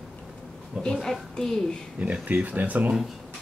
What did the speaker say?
What Inactive. Inactive. Then some more?